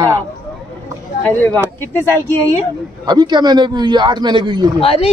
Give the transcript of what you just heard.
अरे वाह, कितने साल की है ये? अभी क्या महीने की हुई है? 8 महीने की हुई है। अरे।